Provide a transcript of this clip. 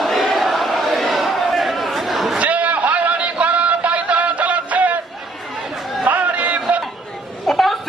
যে হয়রানি করার পায়তারা চালাচ্ছে তারই উপস্থিত।